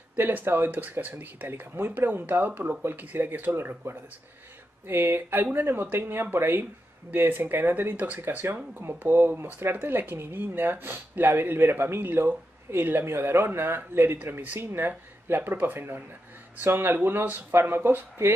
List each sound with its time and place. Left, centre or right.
0.1 s speech: right